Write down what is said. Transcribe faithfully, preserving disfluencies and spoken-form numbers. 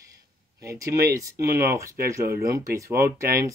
Mein Thema ist immer noch Special Olympics World Games.